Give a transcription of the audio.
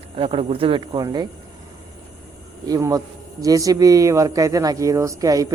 అది అక్కడ గుర్తుపెట్టుకోండి. ఈ జేసీబీ వర్క్ అయితే నాకు ఈ రోజుకి అయిపోయింది.